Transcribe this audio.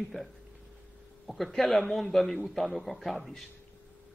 Akkor kell-e mondani utánuk a kádist?